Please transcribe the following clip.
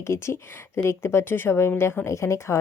গেছি। তো দেখতে পাচ্ছ সবাই মিলে এখন এখানে খাওয়া।